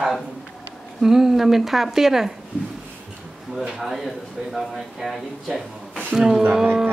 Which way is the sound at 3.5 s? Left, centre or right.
Centre.